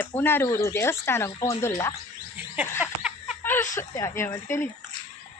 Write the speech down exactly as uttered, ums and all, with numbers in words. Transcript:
ಪುನರೂರು ದೇವಸ್ಥಾನಕ್ಕೆ ಪೋಂದುಲ್ಲ. ಮಾಡ್ತೇನೆ.